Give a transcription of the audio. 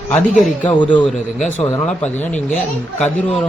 அதிகரிக்க உதவுகிறதுங்க. ஸோ அதனால் பார்த்தீங்கன்னா நீங்கள் கதிர்வரம்.